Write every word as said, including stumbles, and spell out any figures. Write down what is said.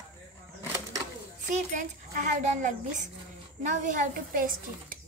See friends, I have done like this. Now we have to paste it.